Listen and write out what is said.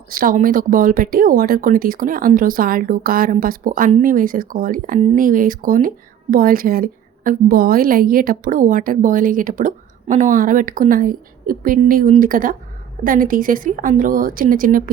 Stove మీద ఒక bowl పెట్టి వాటర్ కొన్ని తీసుకొని అందులో సాల్ట్, కారం, పసుపు అన్నీ వేసేసుకోవాలి. అన్నీ వేసుకొని బాయిల్ చేయాలి. అవి బాయిల్ అయ్యేటప్పుడు, వాటర్ బాయిల్ అయ్యేటప్పుడు మనం ఆరబెట్టుకున్న ఈ పిండి ఉంది కదా, దాన్ని తీసేసి అందులో చిన్న చిన్న.